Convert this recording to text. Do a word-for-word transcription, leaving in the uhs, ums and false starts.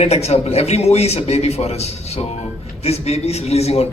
Great example. Every movie is a baby for us. So this baby is releasing on.